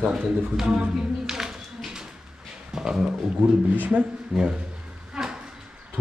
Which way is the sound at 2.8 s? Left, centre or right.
Centre.